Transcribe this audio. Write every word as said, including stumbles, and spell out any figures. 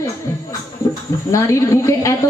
নারীর বুকে এত।